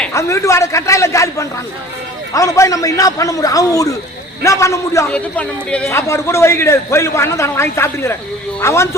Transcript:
அவன் வீட்டு வாடகை கட்டாயில காலி பண்றான். அவனை போய் நம்ம என்ன பண்ண முடியும்? அவன் வீடு என்ன பண்ண முடியும்? எது பண்ண முடியாது? சாப்பாடு கூட வை கிடையாது. கோயிலுக்கு அன்னதானம் வாங்கி சாப்பிட்டுங்கிறேன். அவன்.